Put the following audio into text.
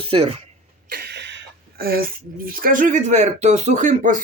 Сир. Скажу відверто, сухим по